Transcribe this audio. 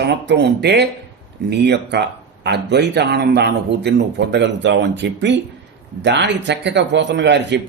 సమత్వం ఉంటే నీ యొక్క అద్వైత ఆనందానుభూతిని నువ్వు పొందగలుగుతావు అని చెప్పి దానికి చక్కగా పోతన గారు చెప్పి.